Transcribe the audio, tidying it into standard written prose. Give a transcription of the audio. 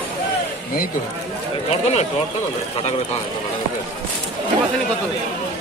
नहीं तो। কত?